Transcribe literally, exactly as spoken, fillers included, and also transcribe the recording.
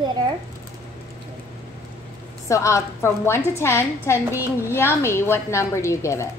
Bitter. So out from one to ten, ten being yummy, what number do you give it?